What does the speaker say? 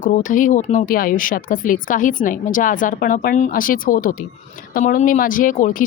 ग्रोथही होत नव्हती आयुष्यात कसलीच, काहीच नाही. म्हणजे आजारपणं पण अशीच होत होती. तर म्हणून मी माझी एक ओळखी.